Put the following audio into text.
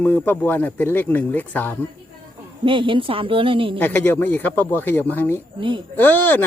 มือป้าบัวน่ะเป็นเลข1เลข3 แม่เห็นสามตัวนี่นี่ แต่ขยับมาอีกครับป้าบัวขยับมาทางนี้ นี่ เออ